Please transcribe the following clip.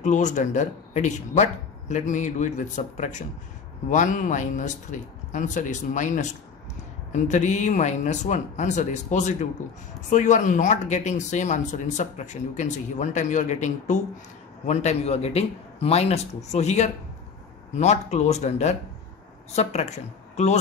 Closed under addition. But let me do it with subtraction. 1 minus 3, answer is minus 2, and 3 minus 1, answer is positive 2. So you are not getting same answer in subtraction. You can see here one time you are getting 2, one time you are getting minus 2. So here not closed under subtraction, closed.